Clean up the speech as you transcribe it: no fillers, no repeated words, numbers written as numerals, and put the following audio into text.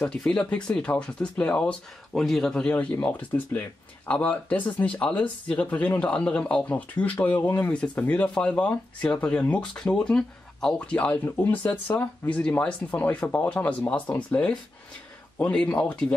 Die Fehlerpixel, die tauschen das Display aus und die reparieren euch eben auch das Display. Aber das ist nicht alles. Sie reparieren unter anderem auch noch Türsteuerungen, wie es jetzt bei mir der Fall war. Sie reparieren MUX-Knoten, auch die alten Umsetzer, wie sie die meisten von euch verbaut haben, also Master und Slave. Und eben auch diverse